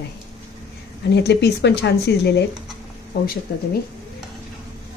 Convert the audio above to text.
आणि ह्यातले पीस पण छान शिजलेले आहेत, पाहू शकता तुम्ही.